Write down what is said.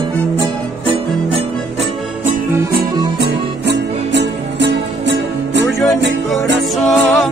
Tuyo en mi corazón.